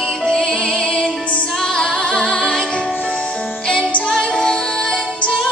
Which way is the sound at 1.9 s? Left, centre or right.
Left.